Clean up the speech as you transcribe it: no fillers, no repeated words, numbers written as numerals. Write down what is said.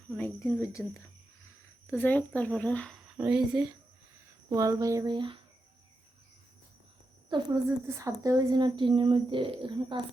অনেক দিন পর্যন্ত। তো যাই হোক, তারপরে এই যে ওয়াল বাইয়া বাইয়া, তারপরে যেহেতু ছাদ দেওয়া হয়েছে না টিনের মধ্যে, এখানে কাজ।